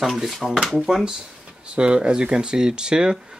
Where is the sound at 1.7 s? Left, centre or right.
Right.